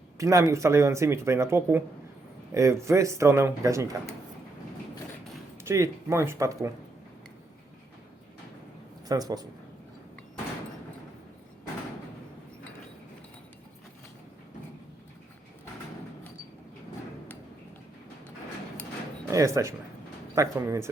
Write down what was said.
Pinami ustalającymi tutaj na tłoku w stronę gaźnika. Czyli w moim przypadku w ten sposób. No i jesteśmy. Tak to mniej więcej.